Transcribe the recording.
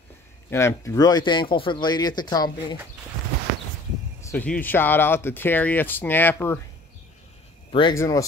And I'm really thankful for the lady at the company. So huge shout out to Terry at Snapper Briggs in